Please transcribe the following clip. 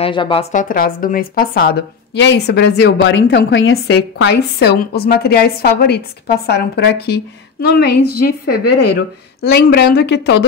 Já basta o atraso do mês passado. E é isso, Brasil, bora então conhecer quais são os materiais favoritos que passaram por aqui no mês de fevereiro. Lembrando que todo